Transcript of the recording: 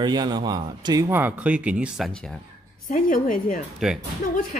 而言的话，这一块可以给你3000。3000块钱？对。那我拆。